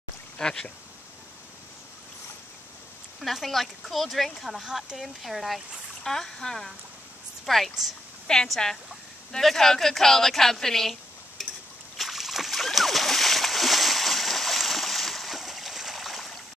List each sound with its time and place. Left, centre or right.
0.4 s speech: centre
3.2 s speech: centre
6.0 s speech: centre
8.3 s speech: centre
12.0 s splash: centre